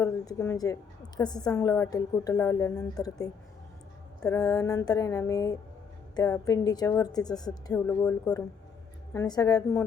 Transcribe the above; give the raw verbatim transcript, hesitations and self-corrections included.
करत होते की म्हणजे कसं चांगलं वाटेल कुठं लावल्यानंतर ते. तर नंतर आहे ना मी त्या पिंडीच्या वरतीच असं ठेवलं गोल करून. आणि सगळ्यात मोठं.